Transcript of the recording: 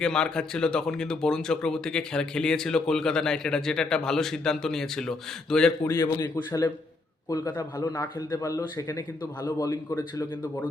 মার খাচ্ছিল, তখন কিন্তু বরুণ চক্রবর্তীকে খেলিয়েছিল কলকাতা নাইট রাইডার্স, যেটা একটা ভালো সিদ্ধান্ত নিয়েছিল। 2020 এবং 21 সালে কলকাতা ভালো না খেলতে পারলেও সেখানে কিন্তু ভালো বোলিং করেছিল কিন্তু বরুণ।